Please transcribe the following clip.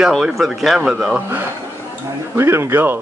Gotta wait for the camera though. Look at him go.